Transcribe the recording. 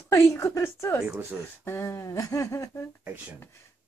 Pergi kursus. Pergi kursus. Action.